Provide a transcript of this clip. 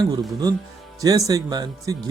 Grubunun C segmenti.